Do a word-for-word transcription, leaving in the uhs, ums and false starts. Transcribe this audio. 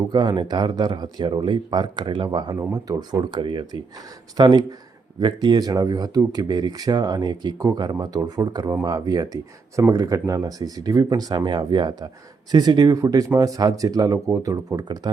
ધોકા અને ધારદાર હથિયારો લઈ પાર્ક કરેલા વાહનોમાં તોડફોડ કરી હતી. સ્થાનિક વ્યક્તિએ જણાવ્યું હતું કે બે રિક્ષા અને એક ઇકો કારમાં તોડફોડ કરવામાં આવી હતી. સમગ્ર ઘટનાના સીસીટીવી પણ સામે આવ્યા હતા. સીસીટીવી ફૂટેજમાં સાત જેટલા લોકો તોડફોડ કરતા.